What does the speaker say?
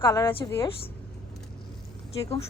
Colour আছে viewers, যেরকম।